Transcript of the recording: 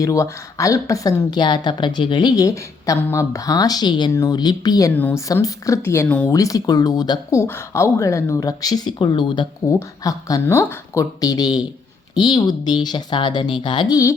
ಇರುವ ಅಲ್ಪಸಂಖ್ಯಾತ ಪ್ರಜೆಗಳಿಗೆ ತಮ್ಮ ಭಾಷೆಯನ್ನು, ಲಿಪಿಯನ್ನು, ಸಂಸ್ಕೃತಿಯನ್ನು ಉಳಿಸಿಕೊಳ್ಳುವುದಕ್ಕೂ ಅವುಗಳನ್ನು ರಕ್ಷಿಸಿಕೊಳ್ಳುವುದಕ್ಕೂ ಹಕ್ಕನ್ನು ಕೊಟ್ಟಿದೆ. ಈ ಉದ್ದೇಶ ಸಾಧನೆಗಾಗಿ.